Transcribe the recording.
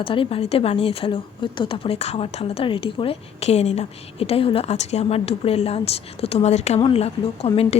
তাড়াতাড়ি বাড়িতে বানিয়ে ফেলো। ওই তো তারপরে খাবার থালাটা রেডি করে খেয়ে নিলাম। এটাই হলো আজকে আমার দুপুরের লাঞ্চ। তো তোমাদের কেমন লাগলো কমেন্টে।